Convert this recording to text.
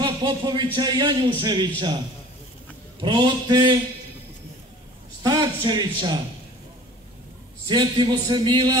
Popovića i Janjuševića, Prote Starčevića, sjetimo se Mila.